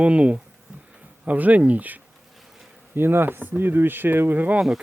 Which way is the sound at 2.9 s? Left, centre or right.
Right.